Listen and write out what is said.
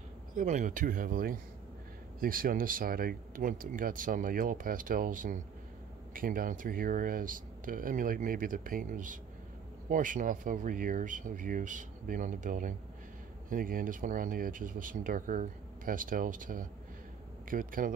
I don't want to go too heavily. You can see on this side, I went and got some yellow pastels and came down through here as to emulate maybe the paint was washing off over years of use being on the building. And again, just went around the edges with some darker pastels to give it kind of